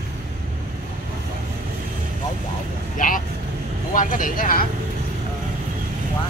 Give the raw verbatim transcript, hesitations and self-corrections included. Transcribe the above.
Dạ. Hôm qua anh có điện đó hả?